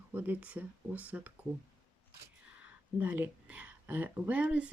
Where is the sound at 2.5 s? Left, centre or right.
Centre.